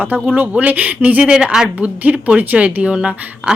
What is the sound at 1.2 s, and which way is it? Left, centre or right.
Speech, centre.